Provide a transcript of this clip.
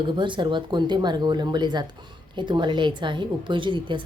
जगभर सर्वात कोणते मार्ग अवलंबले जात हे तुम्हाला लिहायचं आहे. उपयोजित इतिहास.